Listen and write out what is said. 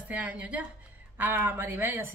Hace años ya, a Maribel y a